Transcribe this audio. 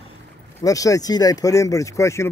Left side seat I put in, but it's questionable.